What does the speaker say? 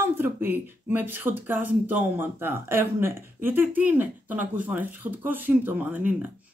Άνθρωποι με ψυχωτικά συμπτώματα έχουν. Γιατί τι είναι το να ακούς φωνές, ψυχωτικό σύμπτωμα δεν είναι;